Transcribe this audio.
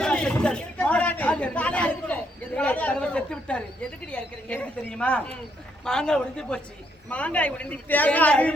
கணவர் செத்து விட்டாரு. எதுக்குடியா இருக்கிறீங்க? எதுக்கு தெரியுமா? மாங்காய் உடைஞ்சு போச்சு. மாங்காய் உடைந்து தேங்காய்.